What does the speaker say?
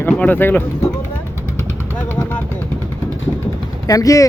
এখন motor cycle কি?